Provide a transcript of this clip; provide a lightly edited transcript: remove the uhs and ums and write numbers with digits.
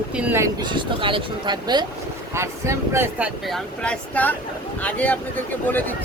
তিন লাইন বিশিষ্ট কালেকশন থাকবে আর সেম প্রাইস থাকবে। আমি প্রাইসটা আগে আপনাদেরকে বলে দিচ্ছি।